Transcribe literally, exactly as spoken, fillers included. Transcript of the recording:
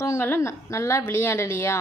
மற்றவங்கெல்லாம் ந- நல்லா விளையாடலையா?